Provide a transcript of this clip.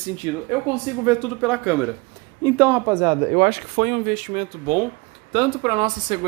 Sentido. Eu consigo ver tudo pela câmera. Então, rapaziada, eu acho que foi um investimento bom, tanto para nossa segurança.